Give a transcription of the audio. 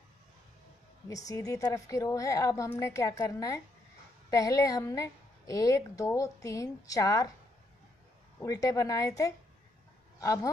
ये सीधी तरफ की रो है। अब हमने क्या करना है, पहले हमने 1 2 3 4 उल्टे बनाए थे, अब हम।